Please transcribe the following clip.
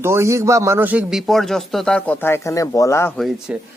দৈহিক বা মানসিক বিপর্যস্ততার কথা এখানে বলা হয়েছে।